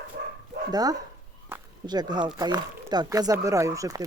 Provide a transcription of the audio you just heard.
Да? Джек гавкає. Так, я забираю вже.